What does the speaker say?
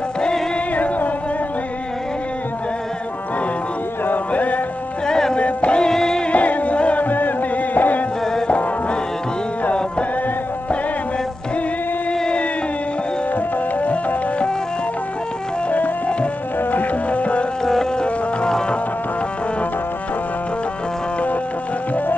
सुन लीजे, मेरी अब बेनती सुन लीजे, मेरी अब बेनती।